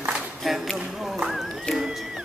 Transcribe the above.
And the moon.